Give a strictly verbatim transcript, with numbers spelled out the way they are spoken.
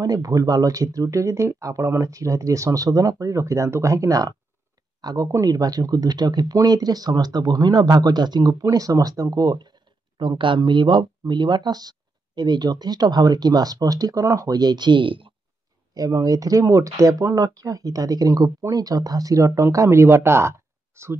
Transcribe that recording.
ମାନେ ଭୁଲ ଭାଲ ଅଛି, ତ୍ରୁଟି ଅଛି, ଆପଣମାନେ ଶୀଘ୍ର ଏଥିରେ ସଂଶୋଧନ କରି ରଖିଥାନ୍ତୁ, କାହିଁକି ନା ଆଗକୁ ନିର୍ବାଚନକୁ ଦୃଷ୍ଟି ରଖି ପୁଣି ଏଥିରେ ସମସ୍ତ ଭୂମିହୀନ ଭାଗ ଚାଷୀଙ୍କୁ ପୁଣି ସମସ୍ତଙ୍କୁ ଟଙ୍କା ମିଳିବ ମିଳିବାଟା ଏବେ ଯଥେଷ୍ଟ ଭାବରେ କିମ୍ବା ସ୍ପଷ୍ଟୀକରଣ ହୋଇଯାଇଛି। ଏବଂ ଏଥିରେ ମୋଟ ତେପନ ଲକ୍ଷ ହିତାଧିକାରୀଙ୍କୁ ପୁଣି ଯଥାଶୀଘ୍ର ଟଙ୍କା ମିଳିବାଟା।